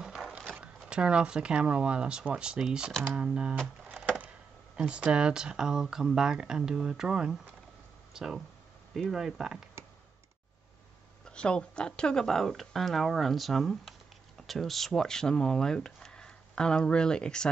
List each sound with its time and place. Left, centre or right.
0.0 s a sound: centre
0.8 s speech: centre
4.7 s speech: centre
11.2 s speech: centre